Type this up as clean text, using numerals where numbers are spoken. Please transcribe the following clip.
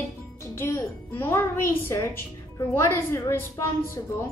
To do more research for what is responsible.